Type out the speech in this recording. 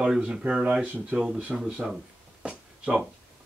Thought he was in paradise until December 7th. So,